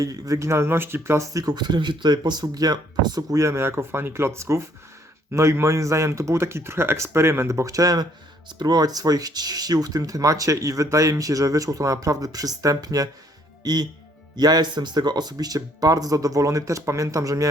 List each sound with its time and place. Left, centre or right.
0.0 s speech: right
1.3 s speech: right
1.5 s speech: right
3.3 s speech: right
8.4 s speech: right
13.6 s speech: right